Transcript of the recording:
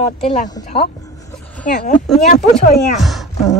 त्यसलाई छ यहाँ, यहाँ पो छ यहाँ।